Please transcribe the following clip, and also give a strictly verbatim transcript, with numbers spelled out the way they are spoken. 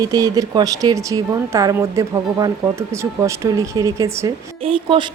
এতে এদের কষ্টের জীবন, তার মধ্যে ভগবান কত কিছু কষ্ট লিখে রেখেছে। এই কষ্ট।